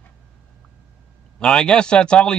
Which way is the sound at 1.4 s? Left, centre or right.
Centre.